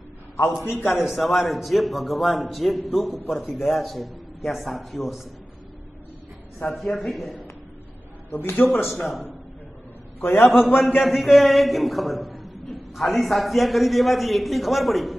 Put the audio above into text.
આવતીકાલે સવારે જે ભગવાન જે ટૂંક ઉપરથી ગયા છે ત્યાં સાથીઓ હશે. સાથિયા થઈ ગયા. તો બીજો પ્રશ્ન આવ્યો, કયા ભગવાન ક્યાંથી ગયા એ કેમ ખબર? ખાલી સાથિયા કરી દેવાથી એટલી ખબર પડી.